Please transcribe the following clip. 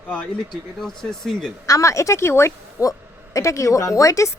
Electric, এটা হচ্ছে single. আমার এটা কি ওয়েট, এটা কি ওয়েট?